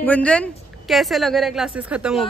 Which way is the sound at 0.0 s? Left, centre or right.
Centre.